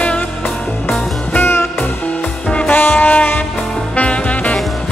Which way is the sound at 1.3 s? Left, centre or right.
Left.